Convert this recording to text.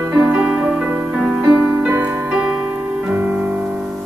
(no speech)